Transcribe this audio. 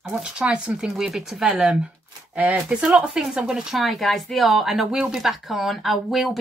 I want to try something with a bit of vellum. There's a lot of things I'm going to try, guys. They are, and I will be back on. I will be.